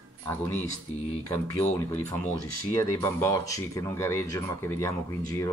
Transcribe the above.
Agonisti, i campioni, quelli famosi, sia dei bambocci che non gareggiano ma che vediamo qui in giro.